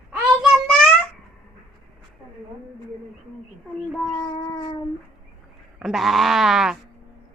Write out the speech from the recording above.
Amba.